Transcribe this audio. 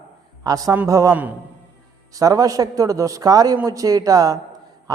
అసంభవం. సర్వశక్తుడు దుష్కార్యము చేయుట.